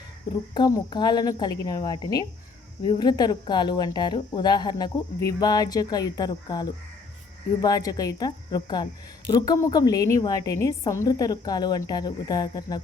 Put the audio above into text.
రుక్క ముఖాలను కలిగిన వాటిని వివృత రుక్కాలు అంటారు. ఉదాహరణకు విభాజకయుత రుక్కాలు. విభాజకయుత రుక్కాలు. రుక్కముఖం లేని వాటిని సంవృత రుక్కాలు అంటారు. ఉదాహరణకు.